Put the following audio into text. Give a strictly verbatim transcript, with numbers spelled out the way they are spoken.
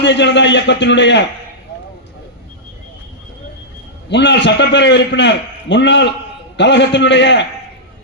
ஜனதா இயக்கத்தினுடைய முன்னாள் சட்டப்பேரவை உறுப்பினர், முன்னாள் கழகத்தினுடைய.